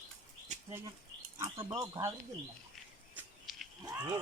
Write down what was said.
આ તો બહુ ઘાવરી ગયું લાગે.